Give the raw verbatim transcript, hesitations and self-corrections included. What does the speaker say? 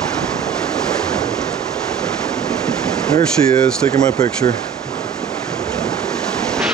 There she is, taking my picture.